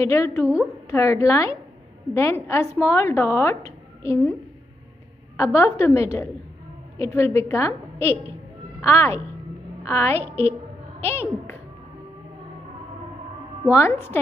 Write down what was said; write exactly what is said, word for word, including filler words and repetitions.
Middle to third line, then a small dot in above the middle. It will become A. I. I, A, ink. One.